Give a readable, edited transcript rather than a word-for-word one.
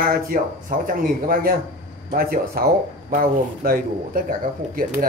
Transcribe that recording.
3.600.000 các bác nhá. 3,6 triệu bao gồm đầy đủ tất cả các phụ kiện như này.